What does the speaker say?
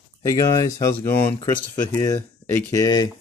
Hey guys, how's it going? Christopher here, aka.